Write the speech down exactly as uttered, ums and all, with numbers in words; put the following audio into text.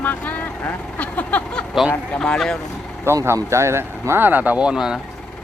มาค่ะ ฮะ ต้อง จะมาแล้ว ต้องทำใจแล้ว มาละตะวอนมานะ